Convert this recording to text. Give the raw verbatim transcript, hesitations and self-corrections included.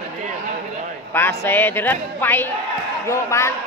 ប៉ាសេធរិទ្ធវាយយកបាន។